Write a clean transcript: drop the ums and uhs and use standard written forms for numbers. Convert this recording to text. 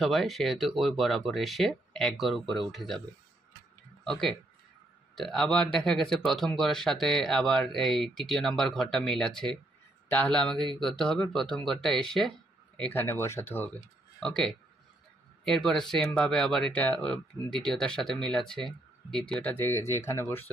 সবাই, সেহেতু ওই বরাবর এসে এক ঘর উপরে উঠে যাবে। ওকে, তো আবার দেখা গেছে প্রথম ঘরের সাথে আবার এই তৃতীয় নাম্বার ঘরটা মিল আছে, তাহলে আমাকে কি করতে হবে, প্রথম ঘরটা এসে এখানে বসাতে হবে। ওকে, এরপরে সেমভাবে আবার এটা দ্বিতীয়টার সাথে মিল আছে, দ্বিতীয়টা যেখানে বসছে।